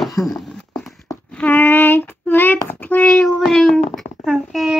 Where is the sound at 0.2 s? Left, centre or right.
Centre.